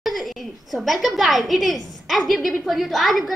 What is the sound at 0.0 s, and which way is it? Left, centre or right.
A woman's voice, centre.